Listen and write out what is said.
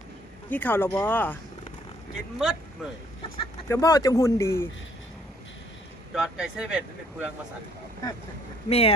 กินข้าวแล้วบ่ กินหมดมื้อ จำพ่อจงหุ่นดี จอดไกลเซเว่นนี่เปลืองมาสั่น แม่